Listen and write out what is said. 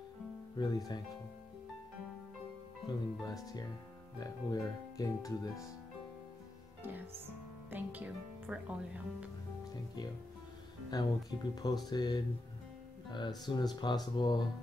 Really thankful. Feeling blessed here that we're getting through this. Yes. Thank you for all your help. Thank you. And we'll keep you posted as soon as possible.